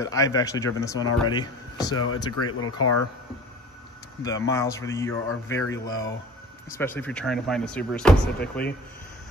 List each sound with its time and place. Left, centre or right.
0.0 s speech: centre
2.3 s speech: left
4.2 s speech: centre